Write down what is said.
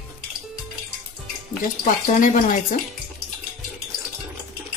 जास्त पातळ नाही बनवायचं.